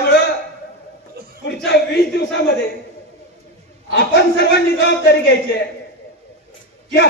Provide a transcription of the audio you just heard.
त्यामुळं पुढच्या 20 दिवसामध्ये आपण सर्वांनी जबाबदारी घ्यायची आहे की.